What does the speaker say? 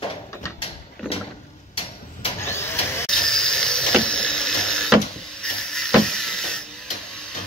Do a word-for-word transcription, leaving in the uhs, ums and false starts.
(no speech)